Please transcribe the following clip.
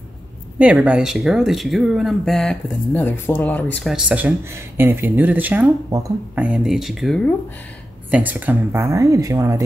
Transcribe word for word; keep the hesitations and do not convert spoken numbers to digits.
Hey everybody, it's your girl, the Itchy Guru, and I'm back with another Florida Lottery Scratch session. And if you're new to the channel, welcome. I am the Itchy Guru. Thanks for coming by. And if you're one of my